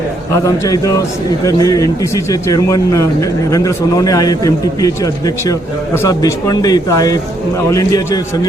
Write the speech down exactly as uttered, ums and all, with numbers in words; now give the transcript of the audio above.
आज आमच्या इथं इथं एन टी सीचे चेअरमन नरेंद्र सोनवणे आहेत, M T P एचे अध्यक्ष प्रसाद देशपांडे इथं आहेत, ऑल इंडियाचे समीर.